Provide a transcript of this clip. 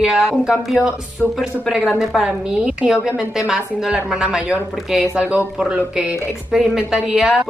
Un cambio súper, súper grande para mí y obviamente más siendo la hermana mayor, porque es algo por lo que experimentaría.